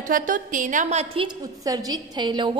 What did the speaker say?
અથવા તો તેનામાંથી જ ઉત્સર્જિત થયેલો.